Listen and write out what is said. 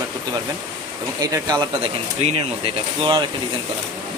করতে পারবেন। এবং এটার কালারটা দেখেন গ্রিনের মধ্যে, এটা ফ্লোরাল একটা ডিজাইন করা।